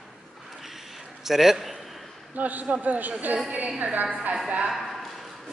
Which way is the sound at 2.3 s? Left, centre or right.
Right.